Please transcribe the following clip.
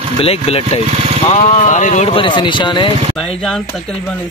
Black blood type. सारे road पर ऐसे निशान है। भाईजान तकरीबन।